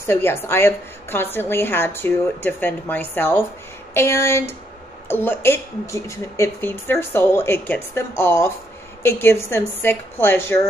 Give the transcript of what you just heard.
So yes, I have constantly had to defend myself, and it feeds their soul. It gets them off. It gives them sick pleasure.